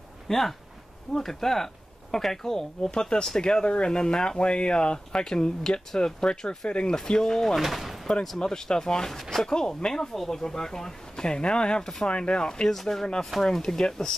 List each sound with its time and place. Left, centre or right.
0.3 s speech: centre
7.5 s speech: centre
8.1 s speech: centre; by 12.6 s left
12.6 s speech: centre